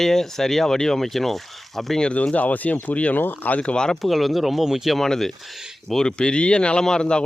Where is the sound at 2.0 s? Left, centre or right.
Left.